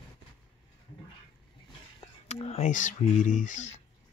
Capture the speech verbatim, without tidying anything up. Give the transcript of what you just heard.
Hi, sweeties.